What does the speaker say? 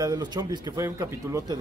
La de los Chombis, que fue un capitulote.